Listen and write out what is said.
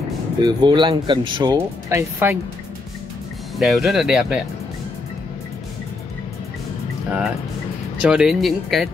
Từ vô lăng, cần số, tay phanh đều rất là đẹp đấy ạ. Đấy. Cho đến những cái